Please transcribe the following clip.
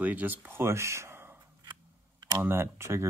Just push on that trigger.